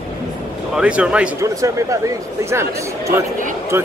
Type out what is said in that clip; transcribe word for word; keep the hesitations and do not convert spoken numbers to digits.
Oh, these are amazing. Do you want to tell me about these, these amps? Do you want to, do you want to